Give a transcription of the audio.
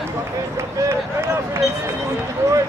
Jump in, jump in.